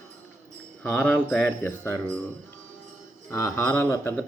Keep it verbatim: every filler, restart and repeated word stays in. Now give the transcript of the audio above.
హారాలు తయారు చేస్తారు. ఆ హారాలు పెద్ద.